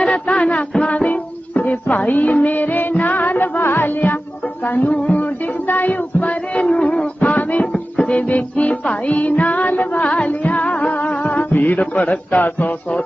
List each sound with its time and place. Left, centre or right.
0.0 s music: centre
7.7 s music: centre
8.3 s music: left